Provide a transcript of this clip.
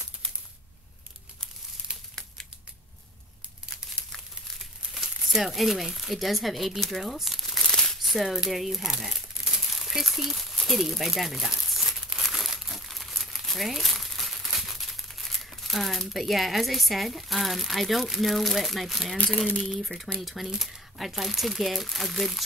So anyway, it does have AB drills. So there you have it. Prissy Kitty by Diamond Dotz. Right? But yeah, as I said, I don't know what my plans are going to be for 2020. I'd like to get a good